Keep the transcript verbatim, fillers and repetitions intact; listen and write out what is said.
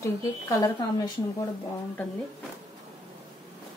Colour combination కూడా బాగుంటుంది.